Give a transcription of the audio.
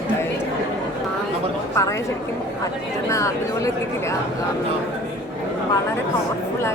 പറയാൻ ശരിക്കും പറ്റുന്ന അതുപോലെ എത്തിക്കില്ല. വളരെ പവർഫുൾ.